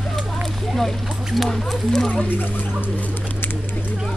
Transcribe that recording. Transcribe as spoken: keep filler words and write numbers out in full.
No, no, no, no.